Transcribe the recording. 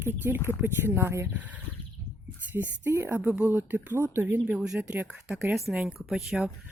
Тільки починає цвісти, аби було тепло, то він би вже так рясненько почав.